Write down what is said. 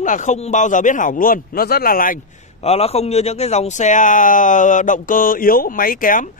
Là không bao giờ biết hỏng luôn, nó rất là lành. Nó không như những cái dòng xe động cơ yếu, máy kém.